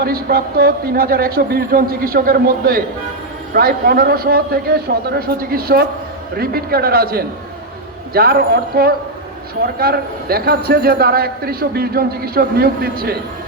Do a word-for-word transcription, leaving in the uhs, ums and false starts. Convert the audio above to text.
সুপারিশপ্রাপ্ত তিন হাজার একশো বিশ জন চিকিৎসকের মধ্যে প্রায় পনেরোশো থেকে সতেরোশো চিকিৎসক রিপিট ক্যাডার আছেন, যার অর্থ সরকার দেখাচ্ছে যে তারা একত্রিশশো বিশ জন চিকিৎসক নিয়োগ দিচ্ছে।